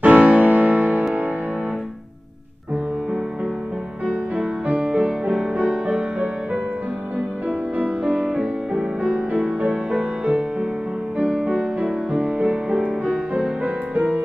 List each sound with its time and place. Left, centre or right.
0.0 s music: right
4.0 s music: right
13.9 s music: right